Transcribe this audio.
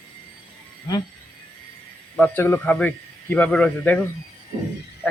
বাচ্চাগুলো খাবে কিভাবে রয়েছে দেখো।